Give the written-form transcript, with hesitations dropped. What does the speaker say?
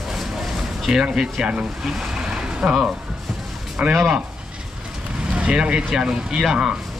一个人去食两支，好，按呢好无？一个人去食两支啦哈。